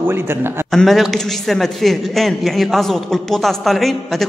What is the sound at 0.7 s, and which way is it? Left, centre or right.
A man's voice, centre.